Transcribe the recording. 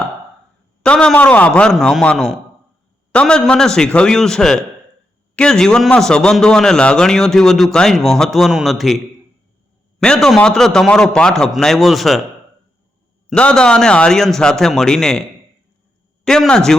તમે મારો આભાર ન માનો. તમે જ મને શીખવ્યું છે કે જીવનમાં સંબંધો અને લાગણીઓથી વધુ કાંઈ જ મહત્વનું નથી. મેં તો માત્ર તમારો પાઠ અપનાવ્યો છે. દાદા અને આર્યન સાથે મળીને તેમના જીવન.